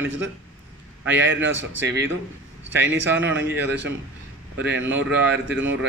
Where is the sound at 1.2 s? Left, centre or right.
Right.